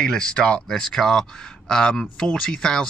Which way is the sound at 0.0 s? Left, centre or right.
Centre.